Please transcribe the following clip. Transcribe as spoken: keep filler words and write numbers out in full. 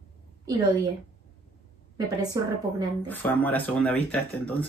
Y lo odié. Me pareció repugnante. ¿Fue amor a segunda vista este entonces?